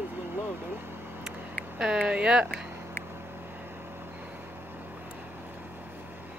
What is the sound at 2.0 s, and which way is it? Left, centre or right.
Speech, right.